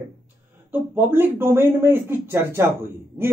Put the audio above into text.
तो public domain में इसकी चर्चा हुई। ये।